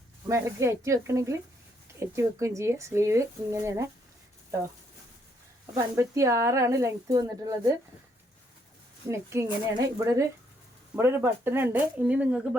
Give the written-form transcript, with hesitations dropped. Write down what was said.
മേലെ കയറ്റി വെക്കണമെങ്കിൽ കയറ്റി വെക്കുകയും ചെയ്യുക. സ്ലീവ് ഇങ്ങനെയാണ് കേട്ടോ. അപ്പോൾ 56 ആണ് ലെങ്ത്ത് വന്നിട്ടുള്ളത്. നെക്ക് ഇങ്ങനെയാണ്. ഇവിടെ ഒരു ബട്ടൺ ഉണ്ട്. ഇനി നിങ്ങൾക്ക്.